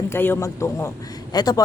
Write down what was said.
Kayo magtungo. Ito po.